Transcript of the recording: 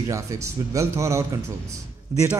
Graphics with well thought out controls. The attack